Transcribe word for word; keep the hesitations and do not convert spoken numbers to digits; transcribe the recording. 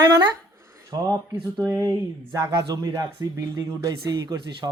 মানে? সব কিছু তো এই জায়গা জমি রাখছি, বিল্ডিং উঠাইছি, ই করছি সব।